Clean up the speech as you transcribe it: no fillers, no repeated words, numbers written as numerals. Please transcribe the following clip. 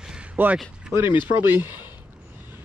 Like, look at him, he's probably